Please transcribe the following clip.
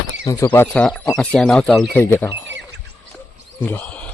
જો પાછા આસિયા નાવ ચાલુ થઈ ગયા. જો.